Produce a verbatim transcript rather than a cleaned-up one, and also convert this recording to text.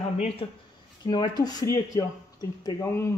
Ferramenta que não é too fria aqui, ó. Tem que pegar um.